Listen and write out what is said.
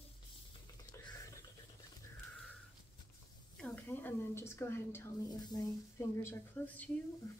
Okay, and then just go ahead and tell me if my fingers are close to you or